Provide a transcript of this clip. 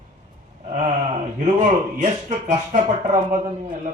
ಹಿರುಗಳು ಎಷ್ಟು ಕಷ್ಟಪಟ್ಟರ ಅಂಬೋದು ನೀವೆಲ್ಲ.